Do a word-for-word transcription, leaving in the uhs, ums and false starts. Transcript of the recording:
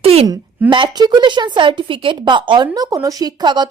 তিন, matriculation certificate বা অন্য কোনো শিক্ষাগত।